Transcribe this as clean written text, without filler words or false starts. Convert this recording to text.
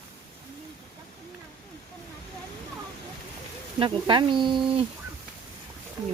Nrog kuv pab me.